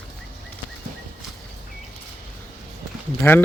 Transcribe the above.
Van.